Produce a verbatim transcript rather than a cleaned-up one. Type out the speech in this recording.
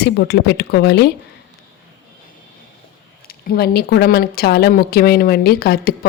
బొట్లు పెట్టుకోవాలి. ఇవన్నీ కూడా మనకు చాలా ముఖ్యమైనవండి కార్తీక.